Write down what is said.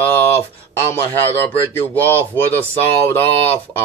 Off. I'ma have to break you off with a sawed off.